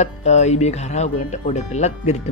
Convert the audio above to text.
eBay එක හරහා ඔයගොල්ලන්ට ඕඩර් කරලා ගෙදරට.